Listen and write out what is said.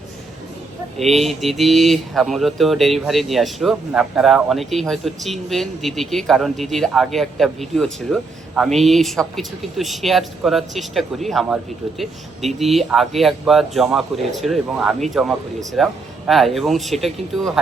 এই দিদি মূলত ডেলিভারি নিয়ে আসলো। আপনারা অনেকেই হয়তো চিনবেন দিদিকে, কারণ দিদির আগে একটা ভিডিও ছিল। আমি সব কিছু কিন্তু শেয়ার করার চেষ্টা করি আমার ভিডিওতে। দিদি আগে একবার জমা করিয়েছিল এবং আমি জমা করিয়েছিলাম, হ্যাঁ, এবং সেটা কিন্তু।